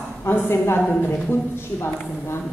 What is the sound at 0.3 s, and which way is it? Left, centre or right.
A woman's voice, left.